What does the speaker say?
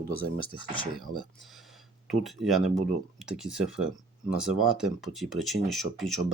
До займистих речей. Але тут я не буду такі цифри називати по тій причині, що піч.